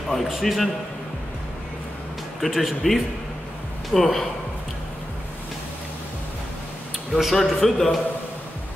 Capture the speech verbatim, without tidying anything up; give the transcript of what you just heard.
Like seasoned, good tasting beef. Ugh. No shortage of food though.